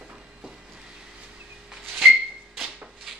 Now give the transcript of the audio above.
(no speech)